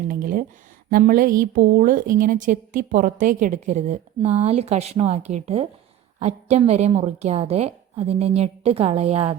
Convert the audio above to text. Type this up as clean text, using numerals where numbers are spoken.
ഉണ്ടെങ്കിൽ നമ്മൾ ഈ പൂള് ഇങ്ങനെ ചെത്തി പുറത്തേക്ക് എടുക്കരുത്. 4 കഷ്ണമാക്കിയിട്ട് അറ്റം വരെ മുറിക്കാതെ അതിന്റെ ഞെട്ട് കളയാതെ.